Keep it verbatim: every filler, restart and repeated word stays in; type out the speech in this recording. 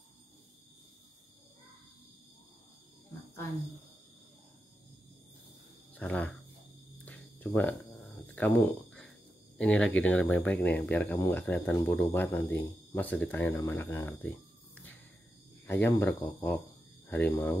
Makan. Salah. Coba kamu ini lagi dengar baik-baik nih, biar kamu nggak kelihatan bodoh banget nanti. Masa ditanya nama anak nggak ngerti. Ayam berkokok, harimau.